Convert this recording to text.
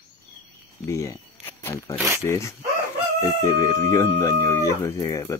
Vía, al parecer, este berriondo año viejo se agarró.